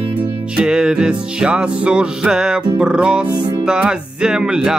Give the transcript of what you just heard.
Через час уже просто земля.